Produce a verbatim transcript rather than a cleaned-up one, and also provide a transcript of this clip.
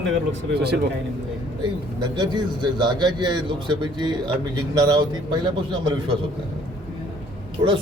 नगर लोकसभेबाबत काय नेमकं आहे? नाही, नगरची ज- जागा जी आहे लोकसभेची, आम्ही जिंकणार आहोत, ही पहिल्यापासून आम्हाला विश्वास होता. थोडा.